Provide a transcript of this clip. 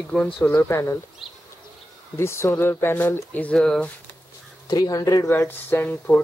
One solar panel. This solar panel is a 300 watts and 4.